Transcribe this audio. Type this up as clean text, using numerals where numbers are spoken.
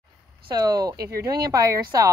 So if you're doing it by yourself,